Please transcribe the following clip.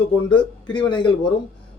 கொண்டு பிரிவினைகள் வரும்.